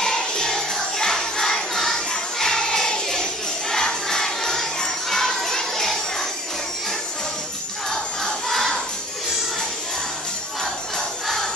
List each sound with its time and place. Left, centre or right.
0.0 s music: centre
3.7 s crowd: centre
8.5 s music: centre
10.6 s jingle bell: centre